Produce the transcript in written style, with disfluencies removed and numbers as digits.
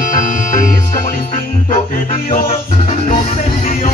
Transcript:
Es como el instinto que Dios nos envió.